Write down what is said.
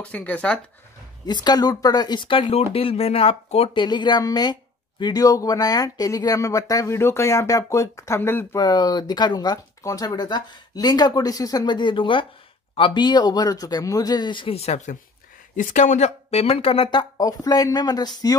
के साथ। इसका लूट डील मैंने आपको टेलीग्राम में वीडियो बनाया, टेलीग्राम में बताया। वीडियो का यहाँ पे आपको एक थंबनेल दिखा दूंगा कौन सा वीडियो था, लिंक आपको डिस्क्रिप्शन में दे दूंगा। अभी ये ओवर हो चुका है मुझे जिसके हिसाब से। इसका मुझे पेमेंट करना था ऑफलाइन में, मतलब